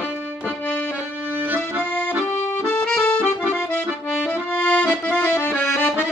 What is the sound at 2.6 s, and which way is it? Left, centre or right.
Accordion, centre.